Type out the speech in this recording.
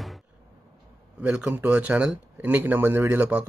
Welcome to our channel. இன்றைக்கி நம்ம இந்த வீடியோவில் பார்க்க